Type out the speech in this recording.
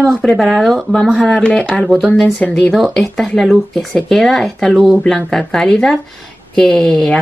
Hemos preparado, vamos a darle al botón de encendido. Esta es la luz que se queda, esta luz blanca cálida que